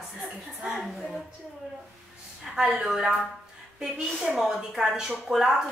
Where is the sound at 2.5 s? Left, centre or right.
Centre.